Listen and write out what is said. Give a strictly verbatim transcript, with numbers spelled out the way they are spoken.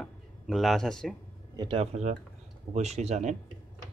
Glass আছে, এটা আপনারা অবশ্যই জানেন।